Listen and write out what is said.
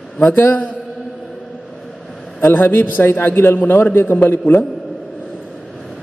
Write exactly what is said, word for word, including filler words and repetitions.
Maka Al-Habib Said Agil Al-Munawar dia kembali pulang.